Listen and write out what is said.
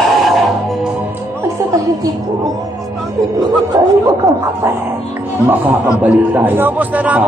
Alis na tayo dito. Hindi na tayo makakabalik. Makakabalik tayo. Inubos na namin.